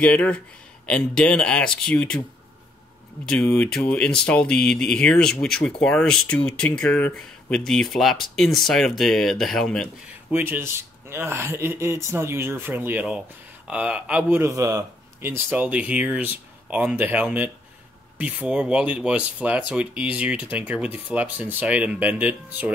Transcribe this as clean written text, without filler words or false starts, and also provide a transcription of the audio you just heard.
Together, and then asks you to install the ears, which requires to tinker with the flaps inside of the helmet, which is it's not user friendly at all. I would have installed the ears on the helmet before while it was flat, so it's easier to tinker with the flaps inside and bend it so